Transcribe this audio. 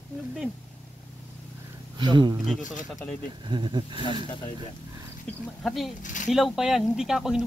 Hinog din. Ito, bigay ko ito kay Tata Lady. Sabi Tata Lady. Hati, hilaw pa yan. Hindi ka ako hinog.